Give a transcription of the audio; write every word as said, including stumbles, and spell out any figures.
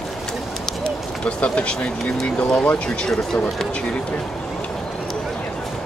Достаточной длины голова, чуть широковата в черепе.